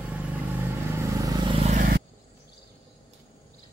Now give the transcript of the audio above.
(no speech)